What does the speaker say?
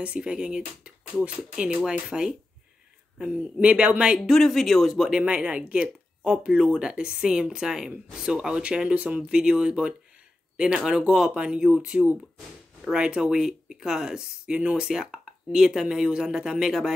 See if I can get close to any Wi-Fi. Maybe I might do the videos, but they might not get upload at the same time. So I will try and do some videos, but they're not gonna go up on YouTube right away because, you know, see, data may use and that a megabyte.